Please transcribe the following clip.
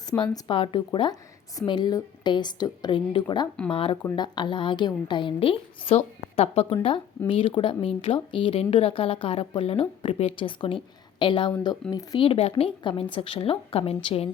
Months పాటు కూడా smell, taste రెండు కూడా మారకుండా అలాగే ఉంటాయండి. సో తప్పకుండా మీరు కూడా మీ ఇంట్లో ఈ రెండు రకాల కారపొళ్ళను ప్రిపేర్ చేసుకొని ఎలా ఉందో మీ ఫీడ్బ్యాక్ని కమెంట్ సెక్షన్లో కమెంట్ చేయండి.